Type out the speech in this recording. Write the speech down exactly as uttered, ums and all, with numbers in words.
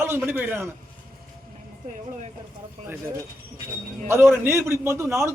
பண்ணி போயிடுறேன் நான். மொத்தம் எவ்வளோ ஏக்கர் பரப்பளவு? அதோட நீர்பிடிப்பு வந்து நானூற்றி.